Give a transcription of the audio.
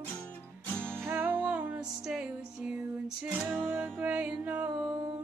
I wanna stay with you until we're gray and old.